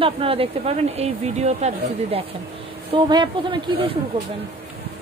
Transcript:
আপনারা দেখতে পারবেন এই ভিডিওটা যদি দেখেন। তো ভাইয়া প্রথমে কি দিয়ে শুরু করবেন?